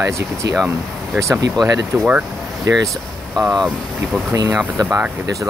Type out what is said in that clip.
As you can see, there's some people headed to work. There's people cleaning up at the back. There's a